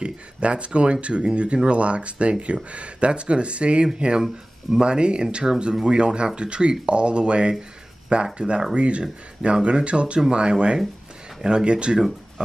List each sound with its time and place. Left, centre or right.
0.0 s speech: right